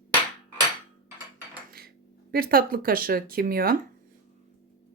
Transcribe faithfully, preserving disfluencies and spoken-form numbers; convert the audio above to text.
Bir tatlı kaşığı kimyon.